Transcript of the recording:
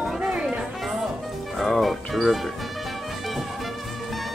Very nice. Oh, terrific.